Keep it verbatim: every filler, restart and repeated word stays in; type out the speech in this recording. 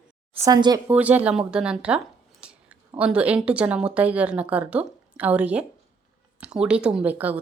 ಸಂಜೆ ಪೂಜೆ ಎಲ್ಲ ಮುಗಿದ ನಂತರ ಒಂದು ಎಂಟು ಜನ ಮುತ್ತೈದೆಯರನ್ನ ಕರೆದು ಅವರಿಗೆ ಉಡಿ ತುಂಬಬೇಕಾಗುತ್ತೆ.